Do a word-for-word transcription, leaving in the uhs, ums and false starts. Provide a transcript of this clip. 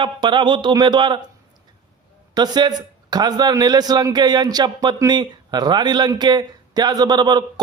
पराभूत उमेदवार तसेच खासदार निलेश लंके यांच्या पत्नी राणी लंके, त्याचबरोबर.